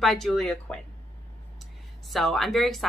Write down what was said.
By Julia Quinn. So I'm very excited.